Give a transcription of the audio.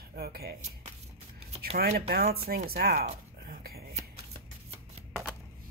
Okay. Trying to balance things out. Okay.